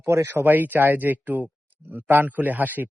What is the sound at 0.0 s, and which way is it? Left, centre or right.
Speech, right.